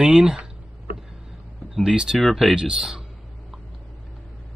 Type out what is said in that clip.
And these two are pages.